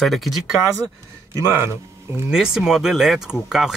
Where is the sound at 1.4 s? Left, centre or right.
Right.